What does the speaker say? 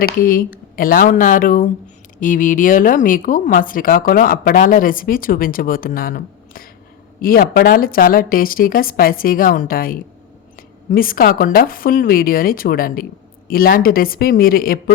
అందరికీ ఎలా ఉన్నారు? ఈ వీడియోలో మీకు మా శ్రీకాకుళం అప్పడాల రెసిపీ చూపించబోతున్నాను. ఈ అప్పడాలు చాలా టేస్టీగా, స్పైసీగా ఉంటాయి. మిస్ కాకుండా ఫుల్ వీడియోని చూడండి. ఇలాంటి రెసిపీ మీరు ఎప్పుడు